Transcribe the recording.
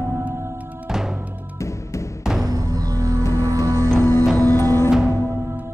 (no speech)